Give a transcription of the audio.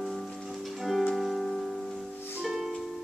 (no speech)